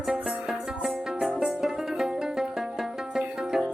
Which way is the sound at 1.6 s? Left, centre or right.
Centre.